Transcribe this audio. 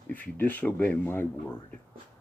If you disobey my word,